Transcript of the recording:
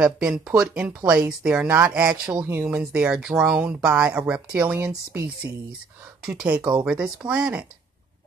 Have been put in place. They are not actual humans. They are droned by a reptilian species to take over this planet.